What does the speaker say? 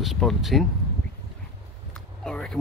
The spot it's in. I reckon.